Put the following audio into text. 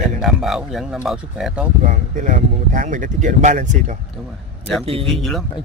Vẫn đảm bảo sức khỏe tốt. Vâng, tức là một tháng mình đã tiết kiệm được 3 lần xịt rồi. Đúng rồi, giảm chi phí dữ lắm.